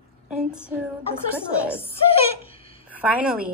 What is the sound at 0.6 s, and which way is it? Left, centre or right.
A woman's voice, centre.